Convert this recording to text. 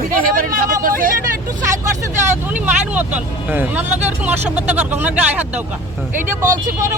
মহিলাটা একটু সাই করছে যে উনি মায়ের মতন, ওনার লগে এরকম অসভ্যতা করবে, ওনার গায়ে হাত দাও। এইটা বলছি পরে।